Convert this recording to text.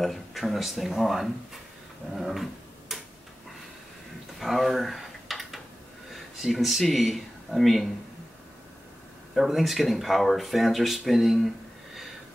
Turn this thing on. The power. So you can see, I mean, everything's getting power. Fans are spinning.